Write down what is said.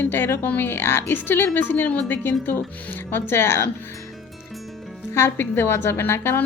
এরকমই। আর স্টিলের বেসিনের মধ্যে কিন্তু হচ্ছে হারপিক দেওয়া যাবে না, কারণ